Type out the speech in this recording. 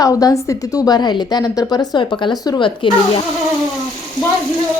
सावधान स्थितीत उभा राहिले. त्यानंतर परत स्वयंपाकाला सुरुवात केलेली आहे.